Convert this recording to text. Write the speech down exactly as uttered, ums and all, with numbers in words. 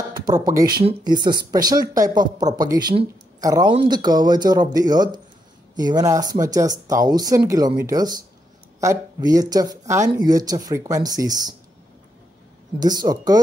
Propagation is a special type of propagation around the curvature of the earth, even as much as thousand kilometers at V H F and U H F frequencies. This occurs.